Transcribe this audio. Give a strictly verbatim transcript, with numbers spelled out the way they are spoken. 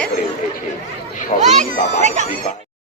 হয়ে উঠেছে, সবই বাবার কৃপা।